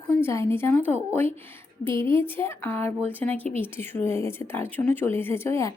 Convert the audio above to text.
যায়নি জানো তো, ওই বেরিয়েছে আর বলছে নাকি বৃষ্টি শুরু হয়ে গেছে, তার জন্য চলে এসেছে। ওই।